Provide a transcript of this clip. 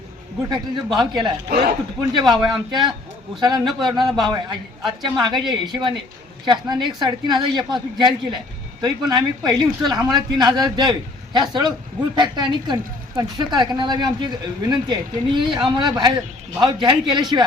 गुळ फॅक्टरीचा भाव केला आहे तो एक तुटपुंजे भाव आहे, आमच्या उसाला न परवडणारा भाव आहे. आजच्या महागाईच्या हिशेबाने शासनाने एक 3500 FRP जाहीर केला आहे, तरी पण आम्ही पहिली उचल आम्हाला 3000 द्यावे. ह्या सर्व गुळ फॅक्टरी आणि कंचेश्वर कारखान्याला बी आमची विनंती आहे, त्यांनी आम्हाला बाहेर भाव जाहीर केल्याशिवाय.